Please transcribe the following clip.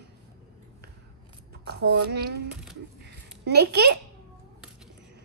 Corner. Nick it.